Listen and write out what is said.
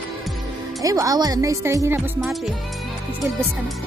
أيوة، أول أنا اشتري هنا بس ما في، ما في يلبس أنا.